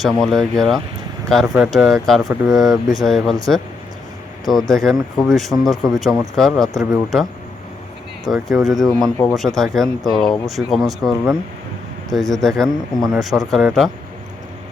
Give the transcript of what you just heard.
শ্যামলে ঘেরা carpet carpet বিছাইয়ে ফেলছে। তো দেখেন খুবই সুন্দর, খুবই চমৎকার রাত্রের ভিউটা। তো কেউ যদি ওমান প্রবাসে থাকেন তো অবশ্যই কমেন্টস করবেন। তো এই যে দেখেন ওমানের সরকার এটা।